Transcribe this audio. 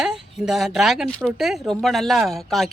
இந்த dragon fruit ரொம்ப நல்லா காய்க்கும்.